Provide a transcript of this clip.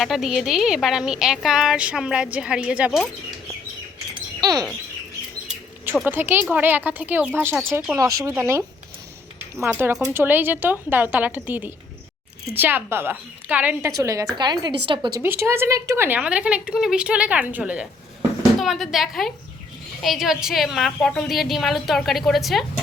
দিয়ে দিই। এবার আমি একার সাম্রাজ্যে হারিয়ে যাব। ছোট থেকেই ঘরে একা থেকে অভ্যাস আছে, কোনো অসুবিধা নেই। মা তো এরকম চলেই যেত। দাঁড়াও, তালাটা দিয়ে দিই। যাব বাবা, কারেন্টটা চলে গেছে, কারেন্টটা ডিস্টার্ব করছে। বৃষ্টি হয়েছে না একটুখানি, আমাদের এখানে একটুখানি বৃষ্টি হলে কারেন্ট চলে যায়। তোমাদের দেখাই, এই যে হচ্ছে মা পটল দিয়ে ডিম আলুর তরকারি করেছে।